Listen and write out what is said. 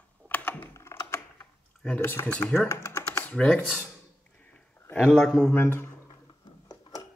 And as you can see here, it reacts, analog movement.